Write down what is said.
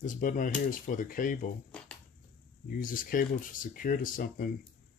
This button right here is for the cable. Use this cable to secure to something.